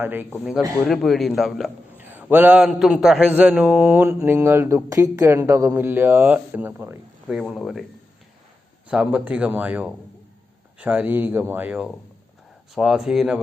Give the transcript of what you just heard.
അലൈക്കും, നിങ്ങൾക്കൊരു പേടി ഉണ്ടാവില്ല. വലാ അൻതും തഹ്സനൂൻ, നിങ്ങൾ ദുഃഖിക്കേണ്ടതുമില്ല എന്ന് പറയും. പ്രിയമുള്ളവരെ, സാമ്പത്തികമായോ ശാരീരികമായോ സ്വാധീന.